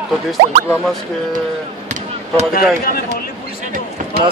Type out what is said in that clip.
Το ότι είστε δίπλα μας και πραγματικά. Χαρήκαμε πολύ που είσαι εδώ.